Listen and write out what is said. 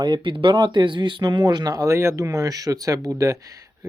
Підбирати, звісно, можна, але я думаю, що це буде.